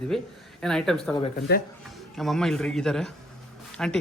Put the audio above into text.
ಏನು ಐಟಮ್ಸ್ ತಗೋಬೇಕಂತೆ. ನಮ್ಮಮ್ಮ ಇಲ್ರಿ ಇದ್ದಾರೆ. ಆಂಟಿ.